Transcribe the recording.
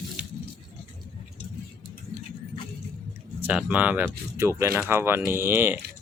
จัดมาแบบจุกเลยนะครับวันนี้